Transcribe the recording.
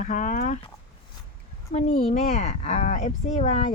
นะคะ มื้อนี้แม่FC ว่า